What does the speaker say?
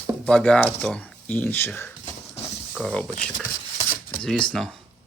Багато інших коробочок. Звісно.